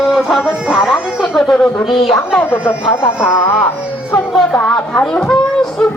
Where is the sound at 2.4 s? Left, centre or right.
Left.